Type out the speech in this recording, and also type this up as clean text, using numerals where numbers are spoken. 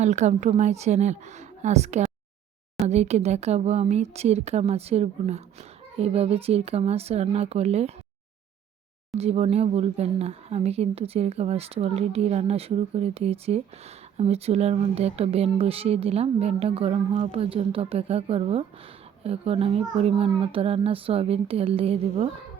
Welcome to my channel. আজকে আপনাদেরকে দেখাবো আমি চিরকা মাছের ভুনা। এইভাবে চিরকা মাছ রান্না করলে জীবনেও ভুলবেন না। আমি কিন্তু চিরকা মাছটা অলরেডি রান্না শুরু করে দিয়েছি। আমি চুলার মধ্যে একটা ব্যান বসিয়ে দিলাম। ব্যানটা গরম হওয়া পর্যন্ত অপেক্ষা করব। এখন আমি পরিমাণ মতো রান্নার সয়াবিন তেল দিয়ে দিব।